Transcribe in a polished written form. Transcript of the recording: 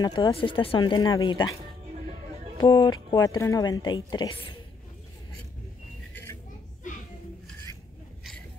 Todas estas son de Navidad por $4.93.